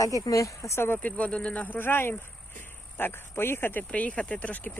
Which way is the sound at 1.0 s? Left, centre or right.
Left.